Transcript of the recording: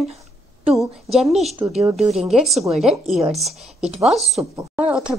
To Gemini Studio during its golden years. It was super. Author.